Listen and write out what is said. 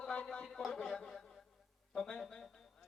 કાંઈ નથી કોણ પડ્યા તમે?